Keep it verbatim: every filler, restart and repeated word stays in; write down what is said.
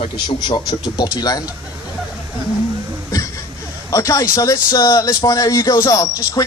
Take a short, sharp trip to Botty Land. Okay, so let's uh, let's find out who you girls are. Just quick.